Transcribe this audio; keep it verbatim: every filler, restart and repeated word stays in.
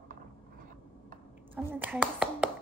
아무튼 잘 됐습니다.